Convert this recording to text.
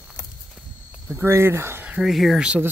The grade right here. So this